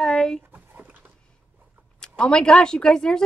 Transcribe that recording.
Oh my gosh, you guys, there's